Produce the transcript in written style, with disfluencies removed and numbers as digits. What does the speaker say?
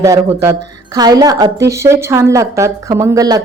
होतात, खायला अतिशय छान लागतात, खमंग लागतात.